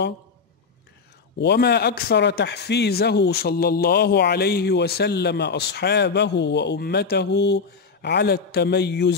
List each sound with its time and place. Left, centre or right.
1.4 s speech: left